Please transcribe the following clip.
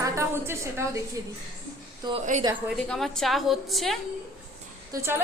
চাটা হচ্ছে সেটাও দেখিয়ে দিই। তো এই দেখো, এদিকে আমার চা হচ্ছে। তো চলো।